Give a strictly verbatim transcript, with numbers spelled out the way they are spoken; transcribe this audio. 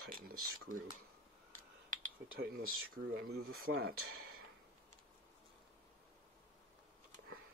Tighten the screw. If I tighten the screw, I move the flat.